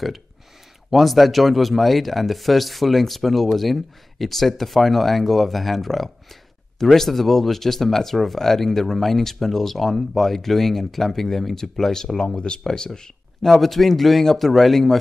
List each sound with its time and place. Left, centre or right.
0.8 s speech: centre
12.4 s speech: centre
13.4 s speech: centre